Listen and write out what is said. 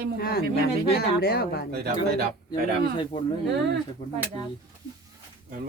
ห่านบาดนี้งามแล้วบาดนี้ ไฟดับไฟดับ ยังไม่มีชัยพลเลยยังไม่มีชัยพลให้ที มัน